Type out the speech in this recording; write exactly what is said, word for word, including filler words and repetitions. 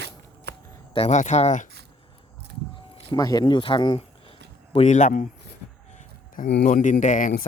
แต่ว่าถ้า มาเห็นอยู่ทาง บุรีรัมย์ ทางโนนดินแดง